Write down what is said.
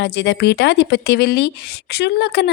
ರಾಜ್ಯದ ಪೀಠಾಧಿಪತ್ಯವೆಲ್ಲಿ? ಕ್ಷುಲ್ಲಕನ.